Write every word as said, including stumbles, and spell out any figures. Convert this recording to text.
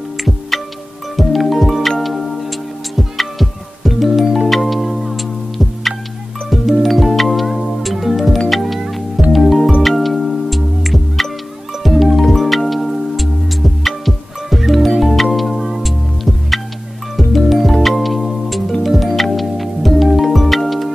(no speech)